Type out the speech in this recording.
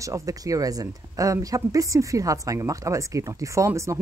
Of the clear resin. Ich habe ein bisschen viel Harz reingemacht, aber es geht noch. Die Form ist noch